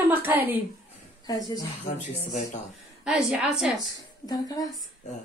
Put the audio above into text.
مقالب. اجي اجي. غنمشي للسبيطار. اجي عاتاك. دارك راس.